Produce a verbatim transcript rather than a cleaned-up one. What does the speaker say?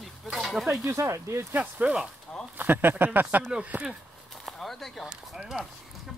Jag tänker ju så här, det är ett kastspö, va? Ja. Jag kan väl sula upp det. Ja, det tänker jag. Jajamän. Jag ska